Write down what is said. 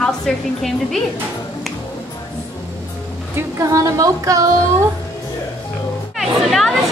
How surfing came to be. Duke Kahanamoku. Alright, so now that